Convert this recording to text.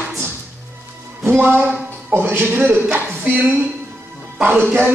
Points, je dirais les quatre villes par lesquelles.